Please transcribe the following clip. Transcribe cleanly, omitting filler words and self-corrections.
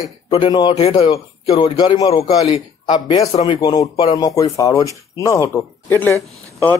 તો તેનો અર્થ એ થયો કે રોજગારીમાં રોકાયેલી આ બે શ્રમિકોનો ઉત્પાદનમાં કોઈ ફાળો જ ન હતો. એટલે.